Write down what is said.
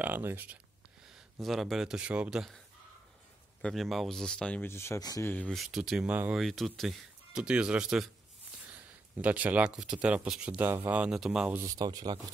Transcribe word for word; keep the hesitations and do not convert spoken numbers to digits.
Rano jeszcze. No zaraz bele to się obda. Pewnie mało zostanie, będzie trzeba przywieźć, bo już tutaj mało i tutaj. Tutaj jest zresztą dla cielaków, to teraz posprzedawane, to mało zostało cielaków.